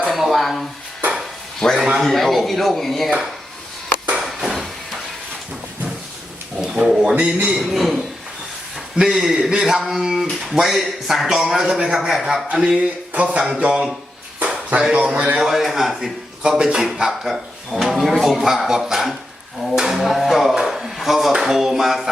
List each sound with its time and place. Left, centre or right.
0.1 s a sound: centre
1.5 s a man's voice: centre
4.2 s a sound: centre
6.6 s speech: centre
7.6 s speech: centre
9.0 s a man's voice: centre
12.8 s speech: right
14.3 s a sound: right
14.8 s a man's voice: centre
15.0 s speech: right
15.4 s speech: centre
16.4 s a man's voice: centre